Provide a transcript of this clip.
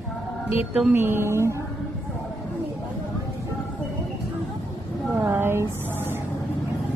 Dito mi. Guys.